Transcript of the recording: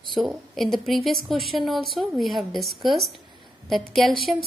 So in the previous question also we have discussed that calcium